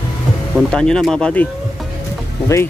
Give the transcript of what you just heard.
Puntahan nyo na mga buddy. Okay.